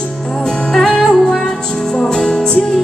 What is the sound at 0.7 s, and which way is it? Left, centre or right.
Music, centre.